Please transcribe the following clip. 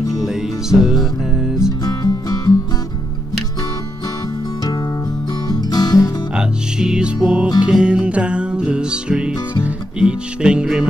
Lays her head. As she's walking down the street, each finger in